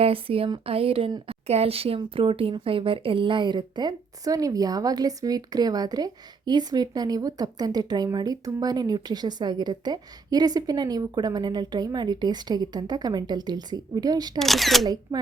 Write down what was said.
Potassium, iron, calcium, protein, fibre ಎಲ್ಲ ಇರುತ್ತೆ. So ನೀವು ಯಾವಾಗಲೇ ಸ್ವೀಟ್ ಕ್ರೇವ್ ಆದರೆ ಈ ಸ್ವೀಟ್ನ ನೀವು ತಪ್ಪದಂತೆ ಟ್ರೈ ಮಾಡಿ, ತುಂಬಾ ನ್ಯೂಟ್ರಿಷಸ್ ಆಗಿರುತ್ತೆ. ಈ ರೆಸಿಪಿನ ನೀವು ಕೂಡ ಮನೆಯಲ್ಲಿ ಟ್ರೈ ಮಾಡಿ ಟೇಸ್ಟ್ ಹೇಗಿತ್ತಂತ ಕಮೆಂಟಲ್ಲಿ ತಿಳಿಸಿ. ವಿಡಿಯೋ ಇಷ್ಟ ಆಗಿದ್ದರೆ ಲೈಕ್ ಮಾಡಿ.